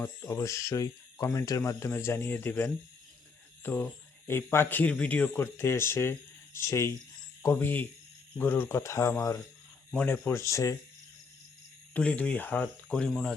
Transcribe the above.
অবশ্যই কমেন্টের মাধ্যমে জানিয়ে দিবেন। তো এই পাখির ভিডিও করতে এসে সেই কবি গুরুর কথা আমার মনে পড়ছে, তুলি দুই হাত করি।